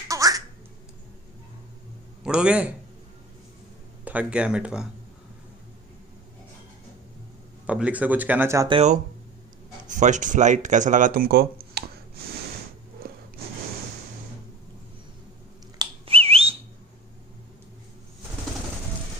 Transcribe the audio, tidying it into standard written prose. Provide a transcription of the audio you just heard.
उड़ोगे? थक गया मिठवा। पब्लिक से कुछ कहना चाहते हो? फर्स्ट फ्लाइट कैसा लगा तुमको?